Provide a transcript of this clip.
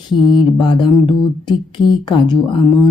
ক্ষীর, বাদাম দুধ, টিক্কি, কাজু আমন্ড।